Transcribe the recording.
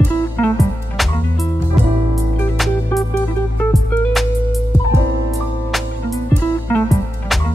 (no speech)